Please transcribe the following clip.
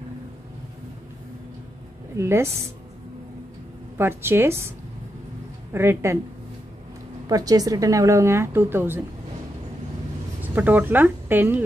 Less purchase return. Purchase return எவ்வளோங்க? 2000. இப்போ டோட்டலாக 10.